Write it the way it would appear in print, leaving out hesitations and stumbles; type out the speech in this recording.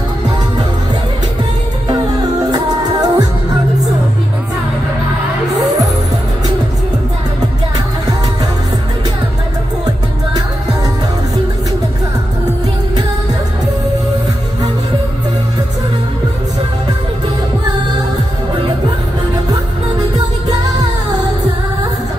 때를 기다리는 어둠 속 빛난 tiger eyes. 처럼 다가가 그야말로 홀딱 놔 심은 심장 우린 더 높이 하늘에 뜰 것처럼 외쳐버릴게. 올려봐 노려봐 너는 거니까.